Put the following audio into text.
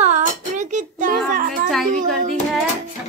बाप रे, कितना हमने चाय भी कर दी है।